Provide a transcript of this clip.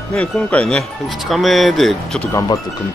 で、今回ね、2日目でちょっと頑張って組み